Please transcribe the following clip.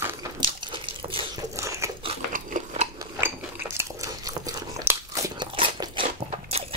(no speech)